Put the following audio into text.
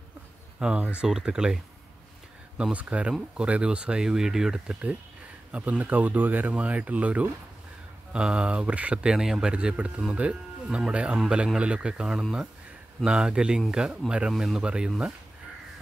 സുഹൃത്തുക്കളെ നമസ്കാരം. കുറേ ദിവസമായി വീഡിയോ എടുത്തിട്ട്. അപ്പം ഇന്ന് കൗതുകകരമായിട്ടുള്ളൊരു വൃക്ഷത്തെയാണ് ഞാൻ പരിചയപ്പെടുത്തുന്നത്. നമ്മുടെ അമ്പലങ്ങളിലൊക്കെ കാണുന്ന നാഗലിംഗ മരം എന്ന് പറയുന്ന